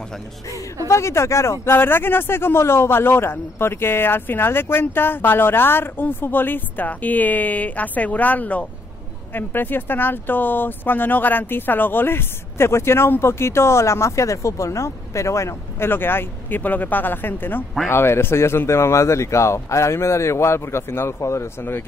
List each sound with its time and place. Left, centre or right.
0.8 s speech: left
1.8 s a man's voice: left
15.9 s a man's voice: left